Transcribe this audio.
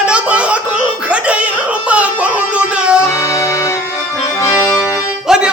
ఎడబాటు కడయబాకుండుట. అది.